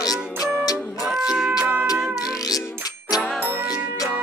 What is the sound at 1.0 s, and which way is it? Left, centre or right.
Music, centre.